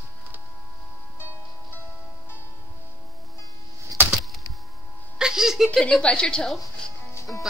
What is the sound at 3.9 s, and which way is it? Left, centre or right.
Music, right.